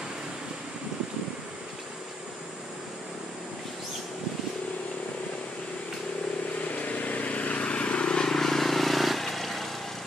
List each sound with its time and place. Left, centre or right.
6.7 s vehicle: left
8.3 s vehicle: centre